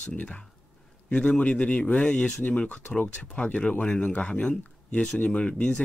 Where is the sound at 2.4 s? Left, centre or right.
Left.